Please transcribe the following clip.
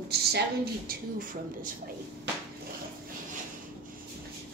72 from this fight.